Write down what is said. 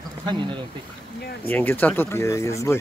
Hai, mine un pic. E înghețat tot, e zloi.